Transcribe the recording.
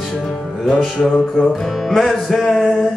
Došao ko meze.